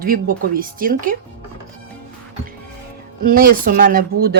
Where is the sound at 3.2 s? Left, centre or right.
Right.